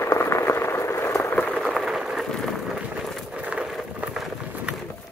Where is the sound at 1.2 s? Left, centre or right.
Left.